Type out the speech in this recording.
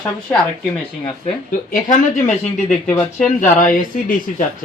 পাশাপাশি আরেকটি মেশিন আছে। তো এখানে যে মেশিনটি দেখতে পাচ্ছেন, যারা এসি ডিসি চাচ্ছেন।